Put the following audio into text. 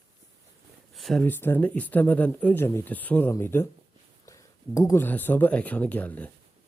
Servislerini istemeden önce miydi, sonra mıydı? Google hesabı ekranı geldi.